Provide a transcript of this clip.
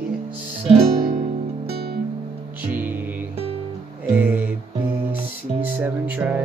7, G, A, B, C7 try.